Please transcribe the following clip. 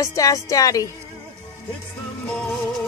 Just ask Daddy.